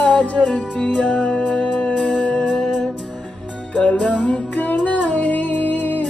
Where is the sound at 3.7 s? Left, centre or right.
Left.